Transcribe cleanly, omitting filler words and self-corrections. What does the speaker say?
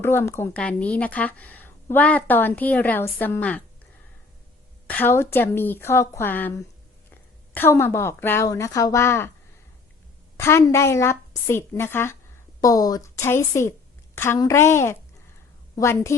ร่วมโครงการนี้นะคะ ว่าตอนที่เราสมัคร เขาจะมีข้อความเข้ามาบอกเรานะคะว่า ท่านได้รับสิทธิ์นะคะ โปรดใช้สิทธิ์ครั้งแรก วันที่